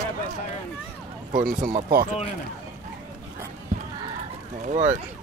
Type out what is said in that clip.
Putting this in my pocket. All right.